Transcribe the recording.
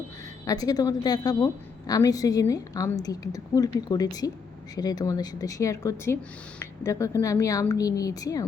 আজকে তোমাদের দেখাবো আমের সিজনে আম দিয়ে কিন্তু কুলফি করেছি, সেটাই তোমাদের সাথে শেয়ার করছি। দেখো এখানে আমি আম নিয়ে নিয়েছি।